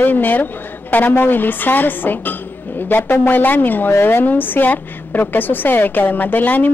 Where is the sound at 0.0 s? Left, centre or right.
Left.